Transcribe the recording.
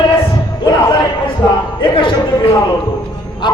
2019ला एकच शब्द घेऊन आलो होतो.